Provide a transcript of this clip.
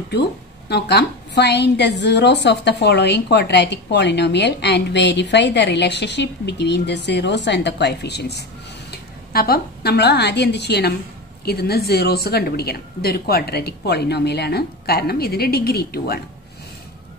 2 നോക്കാം. Find the zeros of the following quadratic polynomial and verify the relationship between the zeros and the coefficients. അപ്പം നമ്മൾ ആദ്യം എന്ത് ചെയ്യണം? ഇതിന്ന് സീറോസ് കണ്ടുപിടിക്കണം. ഇതൊരു ക്വാഡ്രാറ്റിക് പോളിനോമിയലാണ്, കാരണം ഇതിന്റെ ഡിഗ്രി 2 ആണ്.